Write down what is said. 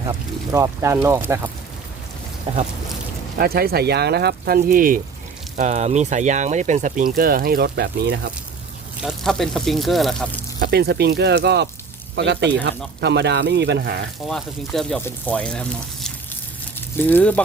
ครับ รอบด้านนอกนะครับ ถ้าใช้สายยางนะครับ ท่านที่ มีสายยางไม่ได้เป็นสปริงเกอร์ให้รดแบบนี้นะครับ แล้วถ้าเป็นสปริงเกอร์ล่ะครับ ถ้าเป็นสปริงเกอร์ก็ปกติครับ ไม่มีปัญหาเนอะ ธรรมดาไม่มีปัญหา เพราะว่าสปริงเกอร์จะออกเป็นฝอยนะครับเนาะ หรือบาง